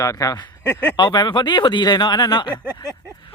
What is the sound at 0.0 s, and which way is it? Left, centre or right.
Speech, centre.